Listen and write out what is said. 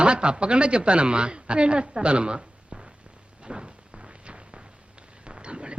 తప్పకుండా చెప్తానమ్మా. వెళ్ళొస్తా. చెప్తానమ్మా.